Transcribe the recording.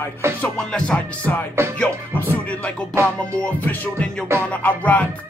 So unless I decide, yo, I'm suited like Obama, more official than Your Honor. I ride.